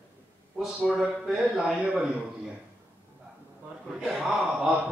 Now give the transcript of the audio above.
उस प्रोडक्ट पे लाइनें बनी होती हैं, ठीक है? हाँ, बार।